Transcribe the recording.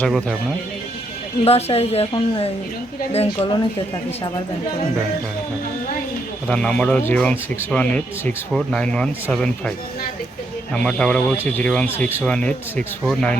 কোথায় আপনার? বাসায় যে এখন ব্যাংক কলোনিতে থাকি, সাভার bank colony. Bank. তার নাম্বার হলো 01618649175। নাম্বারটা আবার বলছি, 0161864 9।